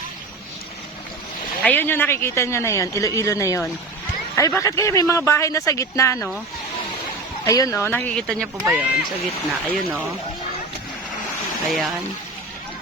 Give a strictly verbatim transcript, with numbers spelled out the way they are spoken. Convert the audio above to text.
Ayun yung nakikita niyo na yun, Iloilo na yun. Ay, bakit kaya may mga bahay na sa gitna, no? Ayun, oh, nakikita niyo po ba yun? Sa gitna. Ayun, oh. Ayan.